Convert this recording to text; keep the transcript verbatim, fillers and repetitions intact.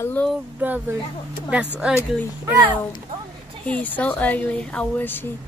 Little brother that's ugly, and um, he's so ugly. I wish he.